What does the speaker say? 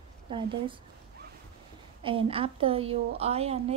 Like this. And after you iron.